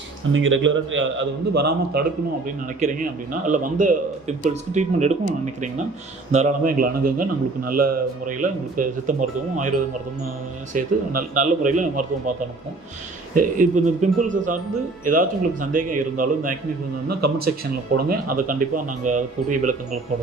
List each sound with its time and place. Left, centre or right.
0.3 s a man's voice: right
6.3 s a man's voice: right
13.3 s a man's voice: right
17.9 s a man's voice: right